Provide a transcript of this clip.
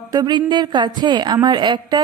ভক্তবৃন্দের কাছে আমার একটা।